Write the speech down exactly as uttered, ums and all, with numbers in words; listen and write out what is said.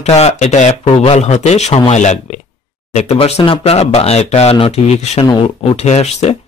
এটা অ্যাপ্রুভাল হতে সময় লাগবে। দেখতে পাচ্ছেন আপনারা, এটা নোটিফিকেশন উঠে আসছে।